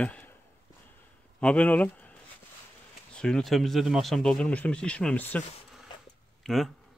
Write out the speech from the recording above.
Ne yapıyorsun oğlum? Suyunu temizledim, akşam doldurmuştum, hiç içmemişsin. He?